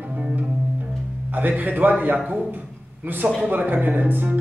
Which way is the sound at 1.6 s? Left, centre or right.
Right.